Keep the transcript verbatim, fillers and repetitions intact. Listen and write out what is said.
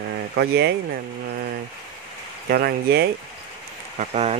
Có dế nên cho nó ăn dế, hoặc là.